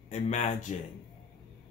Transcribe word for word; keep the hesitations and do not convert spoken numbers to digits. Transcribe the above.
Imagine.